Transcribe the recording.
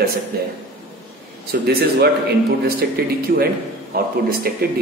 कर सकते हैं। So this is what input restricted dequeue and output restricted.